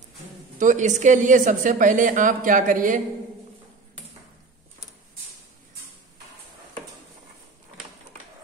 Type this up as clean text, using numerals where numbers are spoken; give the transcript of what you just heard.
तो इसके लिए सबसे पहले आप क्या करिए,